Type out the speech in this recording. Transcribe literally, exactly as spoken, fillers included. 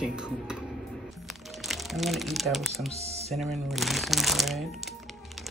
Coop. I'm gonna eat that with some cinnamon raisin bread.